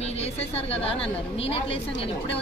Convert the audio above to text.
మీరు వేసేసారు కదా అని అన్నారు. నేను ఎట్లా వేసాను? నేను ఇప్పుడే.